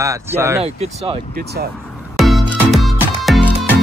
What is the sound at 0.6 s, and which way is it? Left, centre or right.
Speech, centre.